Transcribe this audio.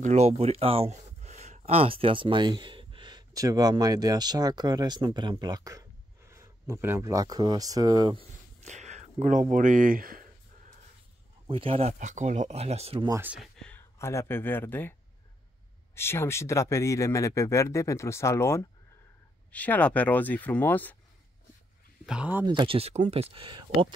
Globuri au. Astea sunt mai ceva mai de așa, că în rest nu prea-mi plac. Nu prea-mi plac să globuri. Uite alea pe acolo, alea sunt frumoase. Alea pe verde. Și am și draperiile mele pe verde pentru salon. Și alea pe roz e frumos. Doamne, dar ce scumpe!